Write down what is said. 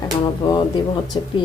এখন দিব হচ্ছে।